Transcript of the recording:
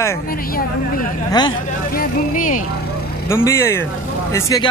है? दुम्बी है। दुम्बी है ये। इसके क्या?